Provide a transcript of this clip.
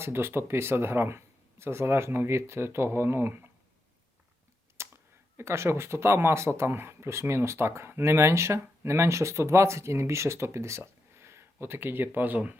До 150 грам. Це залежно від того, ну, яка ще густота масла, там плюс-мінус так. Не менше 120 і не більше 150. Отакий діапазон.